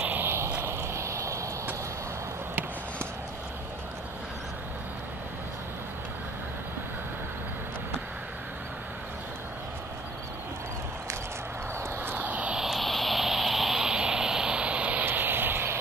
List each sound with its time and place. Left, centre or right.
0.0 s vehicle: right
0.6 s vehicle: right
12.0 s vehicle: right
12.5 s vehicle: centre; by 15.0 s right
15.0 s vehicle: right